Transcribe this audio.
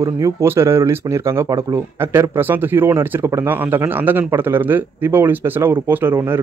ஒரு நியூ போஸ்டரை ரிலீஸ் பண்ணியிருக்காங்க படக்குழு. ஆக்டர் பிரசாந்த் ஹீரோ நடிச்சிருக்க படம் தான் அந்தகன். அந்தகன் படத்துல இருந்து தீபாவளி ஸ்பெஷலாக ஒரு போஸ்டர் ஒன்று.